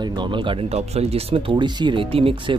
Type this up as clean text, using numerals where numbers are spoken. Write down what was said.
Normal garden top soil जिसमें थोड़ी सी रेती मिक्स है।